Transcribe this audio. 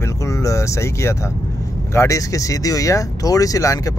बिल्कुल सही किया था। गाड़ी इसकी सीधी हुई है, थोड़ी सी लाइन के।